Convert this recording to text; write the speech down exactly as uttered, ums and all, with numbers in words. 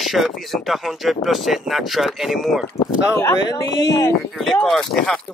Shelf isn't a hundred percent natural anymore. Oh, really? Because they have to.